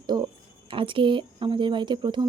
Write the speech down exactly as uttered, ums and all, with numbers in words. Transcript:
তো আজকে আমাদের বাড়িতে প্রথম।